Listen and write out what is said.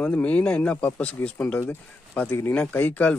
வந்து மெயினாக என்ன பர்பஸ்க்கு யூஸ் பண்ணுறது பார்த்துக்கிட்டிங்கன்னா, கை கால்.